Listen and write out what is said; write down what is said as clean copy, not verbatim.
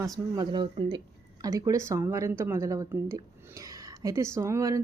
మాసం మొదలవుతుంది. అది కూడా సోమవారంతో మొదలవుతుంది. అయితే సోమవారం.